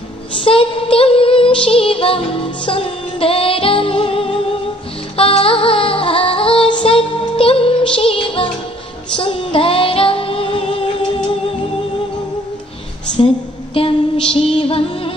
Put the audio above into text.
सत्यं शिवं सुन्दरम्, आ सत्यं शिवं सुन्दरम्, सत्यं शिवं।